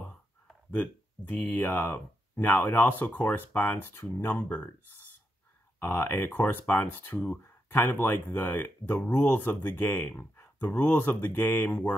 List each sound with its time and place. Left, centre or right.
1.3 s speech: left
5.8 s speech: left